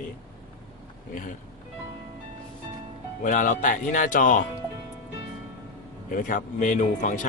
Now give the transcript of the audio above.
นี่ฮะ เวลาเราแตะที่หน้าจอ เห็นไหมครับ เมนูฟังก์ชัน